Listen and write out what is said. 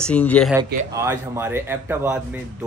Scene ये है कि आज हमारे एबटाबाद में दो।